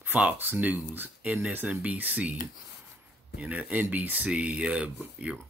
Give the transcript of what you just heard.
Fox News, MSNBC, and NBC, your